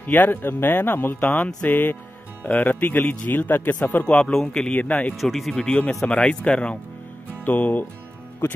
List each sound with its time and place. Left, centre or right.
0.0 s speech: left
4.0 s speech: left
4.3 s a man's voice: centre
4.6 s speech: left
5.1 s speech: centre
5.6 s speech: centre
7.4 s speech: left